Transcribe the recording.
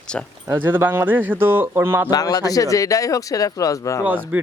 বাচ্চা। যেহেতু বাংলাদেশে সেহেতু ওর মা তো বাংলাদেশে যেটাই হোক সেটা cross Brahma. Cross.